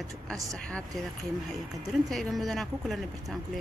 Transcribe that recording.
Asxaabteeda qiimaha iyo qadarinta iga mudanaa, ku kulana bartaan kule.